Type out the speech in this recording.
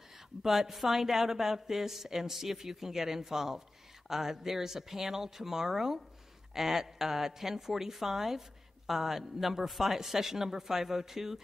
But find out about this and see if you can get involved. There is a panel tomorrow at 10:45, session number 502.